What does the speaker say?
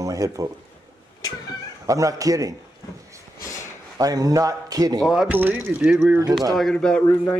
My headphones. I'm not kidding. I am not kidding. Oh, I believe you, dude. We were just talking about room